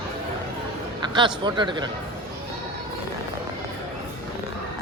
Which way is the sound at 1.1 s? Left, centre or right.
Centre.